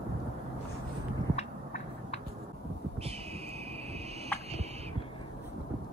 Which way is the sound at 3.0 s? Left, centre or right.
Right.